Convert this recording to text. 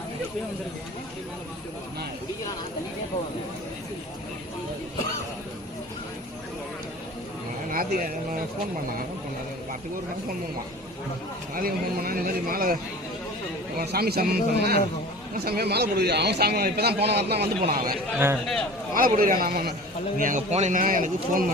ஞாயிற்றுக்கிழமை ஃபோன் பண்ணான். வாரத்துக்கு ஒரு நாள் ஃபோன் பண்ணுவான். ஞாயிற்றுக்கிழமை ஃபோன் பண்ணான், இந்த மாதிரி மாலை உன் சாமி சரணம்னு சொன்னேன். உன் சாமியா மாலை போடுறியா? அவன் சாமி இப்போ தான் போன வாரம் தான் வந்து போனான் அவன். மாலை போடுறியா? நான் நீ அங்கே போனேன்னா எனக்கு ஃபோன்.